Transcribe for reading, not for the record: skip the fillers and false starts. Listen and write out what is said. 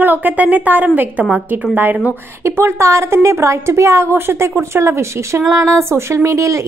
ഒക്കെ തന്നെ താരം വ്യക്തമാക്കിയിട്ടുണ്ടായിരുന്നു. ഇപ്പോൾ താരത്തിന്റെ bride to B ആഘോഷത്തെക്കുറിച്ചുള്ള വിശേഷങ്ങളാണ് സോഷ്യൽ മീഡിയയിൽ.